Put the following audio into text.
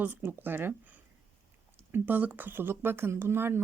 Bozuklukları, balık pulluluk. Bakın bunlar.